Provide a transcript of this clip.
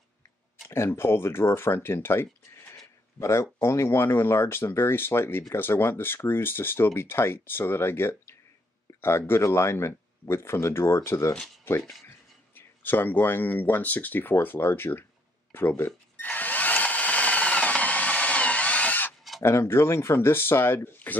and pull the drawer front in tight. But I only want to enlarge them very slightly because I want the screws to still be tight so that I get a good alignment from the drawer to the plate. So I'm going 1/64 larger drill bit. And I'm drilling from this side because